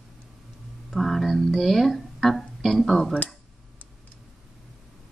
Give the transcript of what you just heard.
Bottom there, up and over.